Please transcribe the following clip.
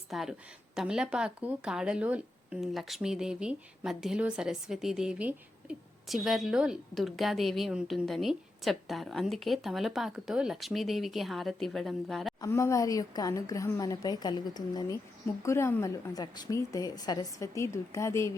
తమలపాకు కాడలో లక్ష్మీదేవి, మధ్యలో సరస్వతీదేవి, చివర్లో దుర్గాదేవి ఉంటుందని చెప్తారు. అందుకే తమలపాకుతో లక్ష్మీదేవికి హారతి ఇవ్వడం ద్వారా అమ్మవారి యొక్క అనుగ్రహం మనపై కలుగుతుందని ముగ్గురు అమ్మలు లక్ష్మీ, సరస్వతి, దుర్గాదేవి.